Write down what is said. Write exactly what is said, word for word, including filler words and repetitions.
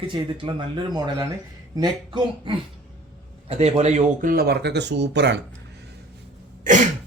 ചെയ്തിട്ടുള്ള നല്ലൊരു മോഡലാണ്. നെക്കും അതേപോലെ യോക്കിലുള്ള വർക്കൊക്കെ സൂപ്പറാണ്.